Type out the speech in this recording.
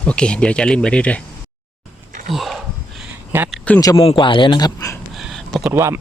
โอเค เดี๋ยวจะเล่นไปเรื่อยๆ โอ้ งัดครึ่งชั่วโมงกว่าเลยนะครับ ปรากฏว่า